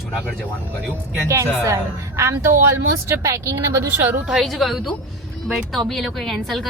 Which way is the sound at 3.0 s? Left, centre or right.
Right.